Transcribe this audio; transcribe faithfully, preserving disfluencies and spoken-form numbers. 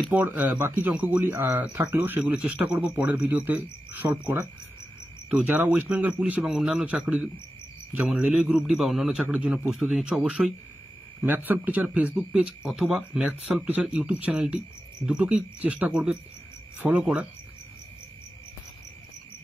এরপর বাকি যে অঙ্কগুলি থাকলো সেগুলো চেষ্টা করব পরের ভিডিওতে সলভ করার। তো যারা ওয়েস্ট বেঙ্গল পুলিশ এবং অন্যান্য চাকরির, যেমন railway group D বা অন্যান্য চাকরির জন্য প্রস্তুতি নিচ্ছে, অবশ্যই math solve teacher Facebook page অথবা math solve teacher YouTube চ্যানেলটি দুটোকেই চেষ্টা করবে ফলো করার।